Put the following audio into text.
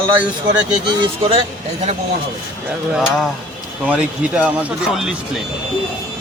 Use করে, কে কি use করে, এইখানে প্রমাণ হবে। তোমার এই ঘিটা আমার যদি 40 প্লেট।